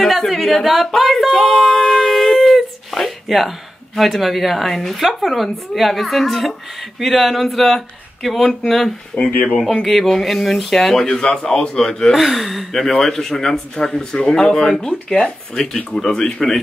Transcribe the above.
Dass ihr wieder dabei seid. Ja, heute mal wieder ein Vlog von uns. Ja, wir sind wieder in unserer gewohnten Umgebung in München. Boah, hier sah es aus, Leute. Wir haben hier heute schon den ganzen Tag ein bisschen rumgeräumt. Aber voll gut, gell? Richtig gut. Also ich bin echt